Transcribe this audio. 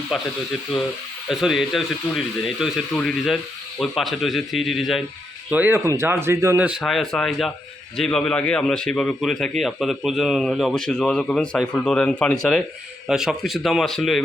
পাশেটা হচ্ছে two, sorry, এটা হচ্ছে 2D design, এটা হচ্ছে 2D design, ওই পাশেটা হচ্ছে 3D design. তো এরকম যার যেই ধরনের চাহিদা যেইভাবে লাগে আমরা সেইভাবে করে থাকি। আপনাদের প্রয়োজন হলে অবশ্যই যোগাযোগ করবেন সাইফুল ডোর অ্যান্ড ফার্নিচারে। সব কিছুর দাম আসলে।